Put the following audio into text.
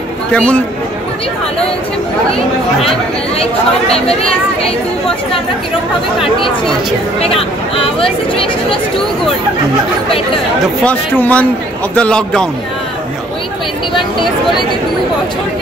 কেমন? খুবই ভালো হয়েছে movie and like সব মেমোরিজ, এই 2 বছর আমরা কিরকম ভাবে কাটিয়েছি, like our situation was too good, too better. The first 2 month of the lockdown. ওই 21 ডেজ বলে যে 2 বছর।